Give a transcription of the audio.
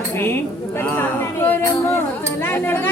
మీ.